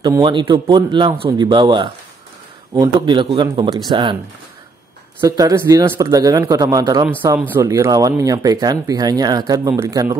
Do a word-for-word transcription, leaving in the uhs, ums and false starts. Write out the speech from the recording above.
Temuan itu pun langsung dibawa untuk dilakukan pemeriksaan. Sekretaris Dinas Perdagangan Kota Mataram Samsul Irawan menyampaikan pihaknya akan memberikan